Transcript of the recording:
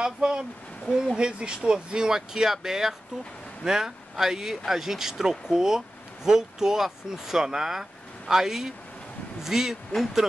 Tava com um resistorzinho aqui aberto, né? Aí a gente trocou, voltou a funcionar. Aí vi um